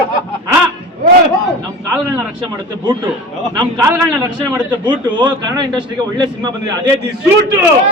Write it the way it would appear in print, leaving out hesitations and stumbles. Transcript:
ನಮ್ ಕಾಲ್ಗಳನ್ನ ರಕ್ಷಣೆ ಮಾಡುತ್ತೆ ಬೂಟು, ನಮ್ ಕಾಲ್ಗಳನ್ನ ರಕ್ಷಣೆ ಮಾಡುತ್ತೆ ಬೂಟು. ಕನ್ನಡ ಇಂಡಸ್ಟ್ರಿಗೆ ಒಳ್ಳೆ ಸಿನಿಮಾ ಬಂದಿದೆ, ಅದೇ the suit.